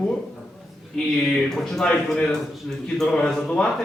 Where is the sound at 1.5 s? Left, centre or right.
Centre.